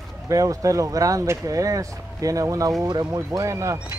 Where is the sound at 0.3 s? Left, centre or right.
Right.